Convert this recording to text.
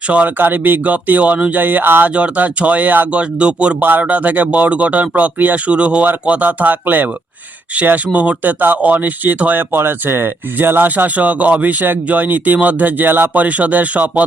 সরকারি বিজ্ঞপ্তি অনুযায়ী আজ অর্থাৎ 6 আগস্ট দুপুর 12টা থেকে বোর্ড গঠন প্রক্রিয়া শুরু হওয়ার কথা থাকলেও শেষ মুহূর্তে তা অনিশ্চিত হয়ে পড়েছে। জেলা শাসক অভিষেক জৈন ইতিমধ্যে জেলা পরিষদের শপথ।